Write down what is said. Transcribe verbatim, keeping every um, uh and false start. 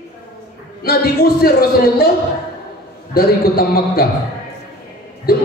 Nah, diusir Rasulullah dari kota Makkah.